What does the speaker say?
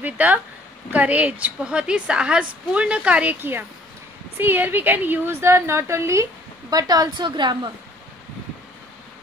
With the courage, बहुत ही साहसपूर्ण कार्य किया। See, here we can use the not only but also grammar.